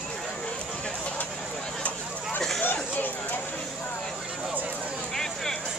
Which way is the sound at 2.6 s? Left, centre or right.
Left.